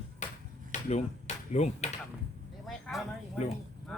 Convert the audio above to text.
ລຸງ ลุง ลุง